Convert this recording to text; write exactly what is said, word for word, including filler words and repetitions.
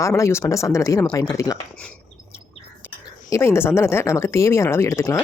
நார்மலாக யூஸ் பண்ணுற சந்தனத்தையும் நம்ம பயன்படுத்திக்கலாம். இப்போ இந்த சந்தனத்தை நமக்கு தேவையான அளவு எடுத்துக்கலாம்.